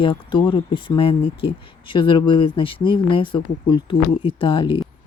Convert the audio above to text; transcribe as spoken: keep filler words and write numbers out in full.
Актори, письменники, що зробили значний внесок у культуру Італії.